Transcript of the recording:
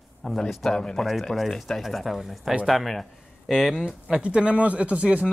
Ándale, ahí está, mira, por ahí, por ahí. Ahí está, ahí está. Bueno, ahí está, mira. Aquí tenemos, esto sigue siendo